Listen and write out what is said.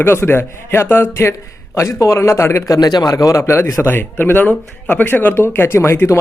असू द्या, हे आता थेट अजित पवारांना टार्गेट करण्याच्या मार्गावर आपल्याला दिसत आहे. तर मित्रांनो, अपेक्षा करतो की याची माहिती तुम्हाला.